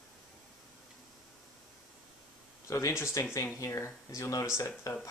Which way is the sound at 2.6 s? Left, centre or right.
Left.